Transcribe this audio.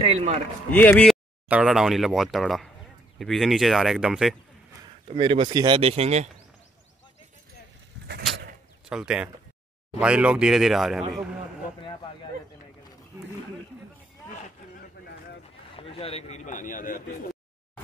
Trail mark. ये अभी तगड़ा डाउन हिल है, बहुत तगड़ा। ये पीछे नीचे जा रहा है एकदम से, तो मेरे बस की है, देखेंगे, चलते हैं। भाई लोग धीरे धीरे आ रहे हैं अभी।